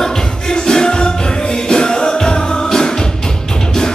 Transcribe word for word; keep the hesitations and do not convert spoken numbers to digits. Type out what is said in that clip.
Until the break of dawn.